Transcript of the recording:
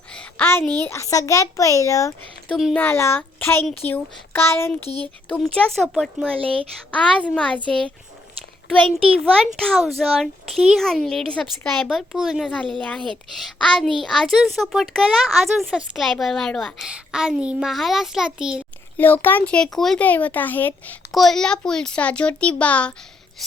आणि सगळ्यात पहिलं तुम्हाला thank you, कारण की तुमच्या सपोर्टमुळे आज माझे 21,300 सबस्क्रायबर पूर्ण झालेले आहेत. आणि अजून सपोर्ट करा, अजून सबस्क्रायबर वाढवा. आणि महाराष्ट्रातील लोकांचे कुलदैवत आहेत कोल्हापूरचा ज्योतिबा.